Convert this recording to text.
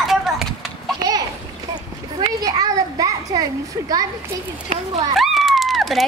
Here, before you get out of the bathtub, you forgot to take your tongue out. But I